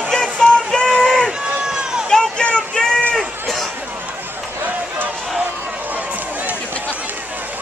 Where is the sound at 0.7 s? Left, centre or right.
Centre.